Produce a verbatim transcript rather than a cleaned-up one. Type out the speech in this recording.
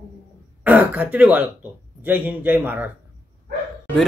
खात्री बाळगतो. जय हिंद, जय महाराष्ट्र.